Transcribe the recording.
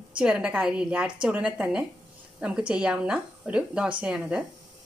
വരേണ്ട കാര്യമില്ല. അരച്ച ഉടനെ തന്നെ നമുക്ക് ചെയ്യാവുന്ന ഒരു ദോശയാണിത്.